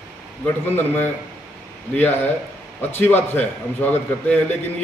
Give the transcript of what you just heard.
गठबंधन में लिया है, अच्छी बात है, हम स्वागत करते हैं, लेकिन।